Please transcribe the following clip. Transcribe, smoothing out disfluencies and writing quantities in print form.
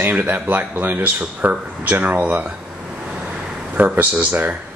Aimed at that black balloon just for general purposes there.